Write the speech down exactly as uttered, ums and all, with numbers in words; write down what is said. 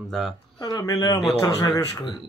Da. Da, mi nemamo tržne viškove.